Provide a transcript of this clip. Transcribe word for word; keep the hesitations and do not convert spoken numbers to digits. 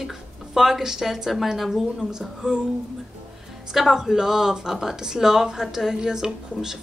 Vorgestellt, so in meiner Wohnung, so Home. Es gab auch Love, aber das Love hatte hier so komische